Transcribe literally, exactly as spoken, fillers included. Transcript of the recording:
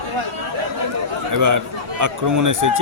এবার আক্রমণ এসেছে।